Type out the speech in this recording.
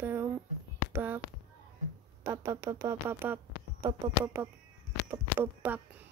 Boom, bop, bop, bop, bop, bop, bop, bop, bop, bop, bop, bop, bop, bop, bop.